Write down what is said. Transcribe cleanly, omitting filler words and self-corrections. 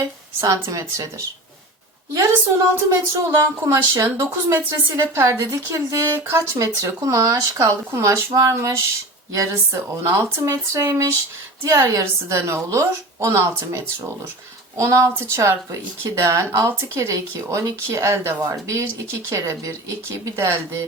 Santimetredir. Yarısı 16 metre olan kumaşın 9 metresiyle perde dikildi. Kaç metre kumaş kaldı? Kumaş varmış. Yarısı 16 metreymiş. Diğer yarısı da ne olur? 16 metre olur. 16 çarpı 2'den 6 kere 2 12, elde var 1, 2 kere 1 2, bir de elde.